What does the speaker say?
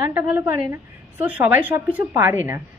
গানটা ভালো পারে না। সো সবাই সব কিছু পারে না।